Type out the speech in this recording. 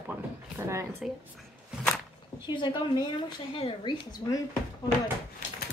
One, but I didn't see it. She was like, oh man, I wish I had a Reese's one. I was like,